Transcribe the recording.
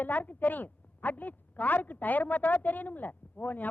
எல்லாருக்கும் தெரியும். அட்லீஸ்ட் காருக்கு டயர் மாத்தவா தெரியணும்ல. ஓ, நீ.